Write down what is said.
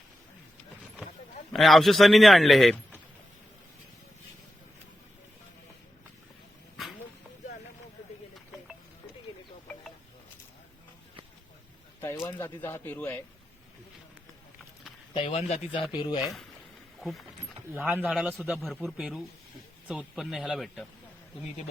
आणि औषध सनीने आणले हे. तैवान जातीचा हा पेरू आहे. तैवान जातीचा हा पेरू आहे. खूप लहान झाडाला सुद्धा भरपूर पेरूचं उत्पन्न ह्याला भेटतं. तुम्ही इथे.